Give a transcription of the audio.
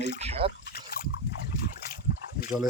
এই খ্যাত জলে।